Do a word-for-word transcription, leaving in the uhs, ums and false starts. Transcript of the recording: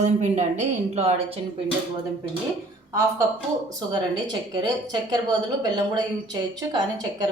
గోధుమ పిండి అండి, ఇంట్లో ఆడిచ్చిన పిండి గోధుమ పిండి. Half cup sugar అండి, చక్కెర. చక్కెర బదులు బెల్లం కూడా యూజ్ చేయొచ్చు, కానీ చక్కెర.